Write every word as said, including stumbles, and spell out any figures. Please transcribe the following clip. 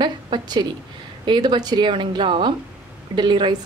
പച്ചരി, ഏത് പച്ചരി വേണമെങ്കിലും ആവാം, ഇഡ്ഡലി റൈസ്.